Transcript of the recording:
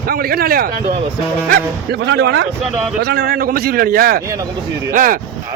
நான் உங்களுக்கு என்ன இல்லையா? என்ன பஸ் ஸ்டாண்டு வேணா? பஸ் ஸ்டாண்டு வேணா, என்ன கொம்பு சீருவீங்களா நீங்க? நீ என்ன கொம்பு சீரியா? ஆ.